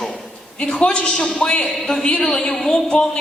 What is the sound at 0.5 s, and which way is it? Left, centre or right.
A man's voice, left.